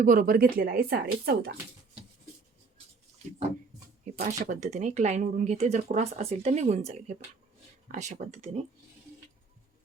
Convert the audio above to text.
बरोबर घेतलेला आहे 14.5. हे पहा, अशा पद्धतीने एक लाईन उडून घेते. जर क्रॉस असेल तर निघून जाईल. हे पहा, अशा पद्धतीने.